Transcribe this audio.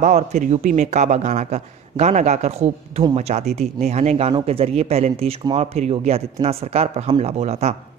और फिर यूपी में काबा गाना गाकर खूब धूम मचा दी थी। नेहा ने गानों के जरिए पहले नीतीश कुमार और फिर योगी आदित्यनाथ सरकार पर हमला बोला था।